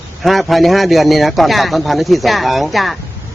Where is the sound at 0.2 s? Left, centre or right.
Centre.